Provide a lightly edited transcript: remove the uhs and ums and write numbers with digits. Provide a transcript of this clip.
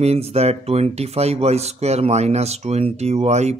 Means that 25y square minus 20y.